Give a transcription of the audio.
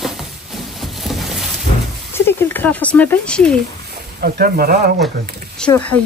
ديك الكرافس ما بانشي. تما راه هو بان. شو حي.